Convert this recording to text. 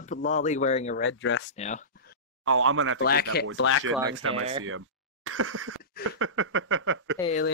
Lolly wearing a red dress now. Oh, I'm gonna have to give that boy some shit next time I see him. Hey,